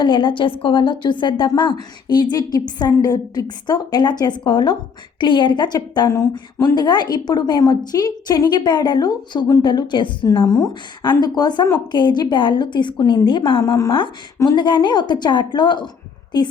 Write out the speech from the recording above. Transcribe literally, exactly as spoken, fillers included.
ఎలా చేసుకోవాలో చూసేద్దామా? Easy tips and ట్రిక్స్తో ఎలా చేసుకోవాలో క్లియర్గా చెప్తాను. ముందుగా ఇప్పుడు మేము వచ్చి శనగ బేడలు సుగుంటలు చేస్తున్నాము. అందుకోసం ఒక కేజీ బ్యాళ్ళు తీసుకునింది మా అమ్మమ్మ. ముందుగానే ఒక చాట్లో.